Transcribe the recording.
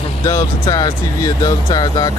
From Dubs and Tires TV at dubsandtires.com.